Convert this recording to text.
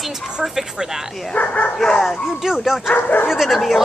Seems perfect for that. Yeah, you do, don't you? You're going to be a